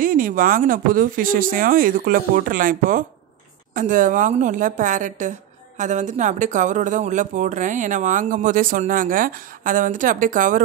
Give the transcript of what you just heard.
நீ வாங்கின புது ஃபிஷ்ஷஸையும் இதுக்குள்ளே போட்டுடலாம். இப்போது அந்த வாங்கினோம்ல பேரட்டு, அதை வந்துட்டு நான் அப்படியே கவரோடு தான் உள்ளே போடுறேன். ஏன்னா வாங்கும் போதே சொன்னாங்க, அதை வந்துட்டு அப்படியே கவர்.